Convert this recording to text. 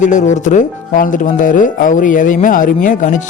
ஜோதிடர் ஒருத்தர் வாழ்ந்துட்டு வந்தார். அவர் எதையுமே அருமையாக கணிச்சு.